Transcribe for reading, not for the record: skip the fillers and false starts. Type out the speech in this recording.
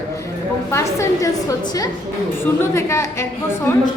এবং পার্সেন্টেজ হচ্ছে 0 থেকে 1 বছর।